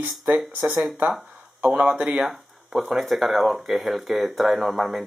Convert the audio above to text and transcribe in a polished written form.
XT60 a una batería, pues con este cargador, que es el que trae normalmente.